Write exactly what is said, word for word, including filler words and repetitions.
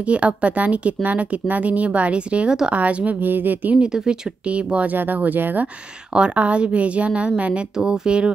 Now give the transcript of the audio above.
कि अब पता नहीं कितना ना कितना दिन ये बारिश रहेगा, तो आज मैं भेज देती हूँ, नहीं तो फिर छुट्टी बहुत ज़्यादा हो जाएगा। और आज भेजा ना मैंने तो फिर।